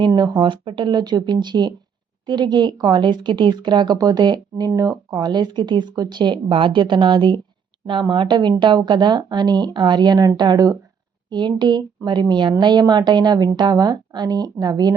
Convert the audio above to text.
నిన్ను హాస్పిటల్లో చూపించి తిరిగి కాలేజ్కి తీసుకురాకపోతే నిన్ను కాలేజ్కి తీసుకొచ్చే బాధ్యత నాది. నా మాట వింటావు కదా అని ఆర్యన్ అంటాడు. ఏంటి మరి మీ అన్నయ్య మాట అయినా వింటావా అని నవీన్.